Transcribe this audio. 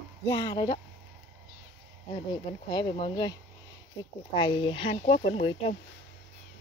Già đây đó. Để vẫn khỏe với mọi người. Cái củ cải Hàn Quốc vẫn mới trồng.